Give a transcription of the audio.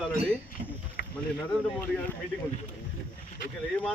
Already మళ్ళీ నరేంద్ర మోడీ గారి meeting ఉంది. ఓకే, ఏ.